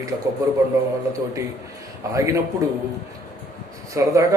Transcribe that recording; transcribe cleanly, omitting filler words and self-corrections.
ఇట్లా కొబ్బరి బొండం వాళ్ళతోటి ఆగినప్పుడు సరదాగా.